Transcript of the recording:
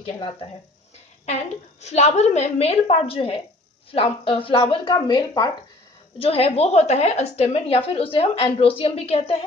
कहलाता है। And flower में मेल पार्ट जो है, फ्लावर का मेल पार्ट जो है वो होता है स्टेमन, या फिर उसे हम एंड्रोसियम भी कहते हैं।